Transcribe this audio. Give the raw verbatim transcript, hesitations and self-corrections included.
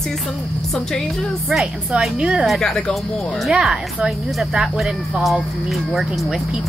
See some, some changes? Right. And so I knew that you gotta go more. Yeah. And so I knew that that would involve me working with people.